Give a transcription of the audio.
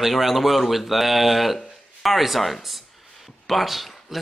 Around the world with Safari Zones. But